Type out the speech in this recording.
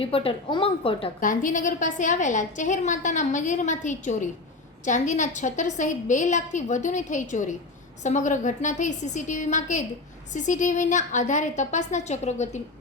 Reporter ઉમંગ કોટક. ગાંધીનગર પાસે આવેલા ચહેર માતાના મંદિરમાંથી ચોરી. ચાંદીના છતર સહિત 2 લાખથી વધુની થઈ ચોરી. સમગ્ર ઘટના થઈ સીસીટીવીમાં કેદ. સીસીટીવીના આધારે તપાસના ચક્રો ગતિ.